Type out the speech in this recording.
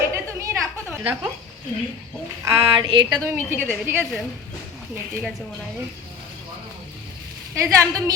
এটা তুমি রাখো, তোমার রাখো, আর এটা তুমি মিথিকে দেবে, ঠিক আছে? ঠিক আছে মনে হয়। এই যে আমি তো।